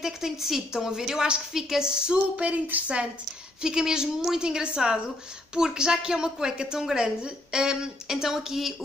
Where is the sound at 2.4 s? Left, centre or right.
Right.